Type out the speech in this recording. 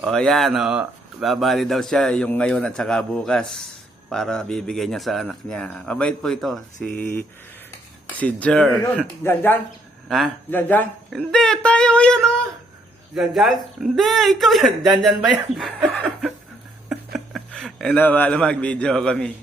O yan, o. Babali daw siya yung ngayon at saka bukas para bibigay niya sa anak niya. Mabait po ito, si Jer. Ano yun? Diyan, dyan. Ha? Diyan, dyan. Hindi, tayo yan, oh. Diyan, dyan. Hindi, ikaw yan. Diyan, dyan ba yan? Ano, bala mag-video kami.